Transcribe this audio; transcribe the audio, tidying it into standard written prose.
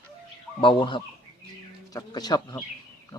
เบานะครับ จับกระชับนะครับ